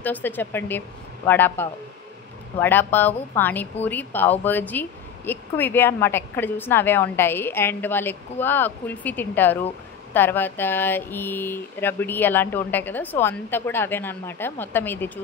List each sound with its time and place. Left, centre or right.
0.0 s a woman's voice: centre